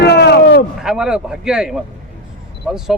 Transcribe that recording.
हा मला भाग्य आहे, माझं. माझं.